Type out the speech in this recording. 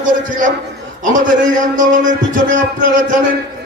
করেছিলাম। আমাদের এই আন্দোলনের পিছনে আপনারা জানেন।